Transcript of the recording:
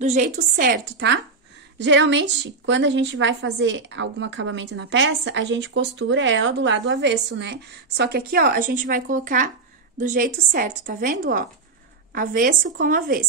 Do jeito certo, tá? Geralmente, quando a gente vai fazer algum acabamento na peça, a gente costura ela do lado avesso, né? Só que aqui, ó, a gente vai colocar do jeito certo, tá vendo, ó? Avesso com avesso.